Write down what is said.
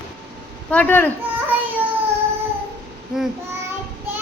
പാട്ട് പാട്.